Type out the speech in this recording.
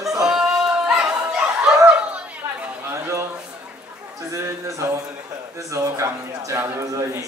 反正就是那时候刚加入热音。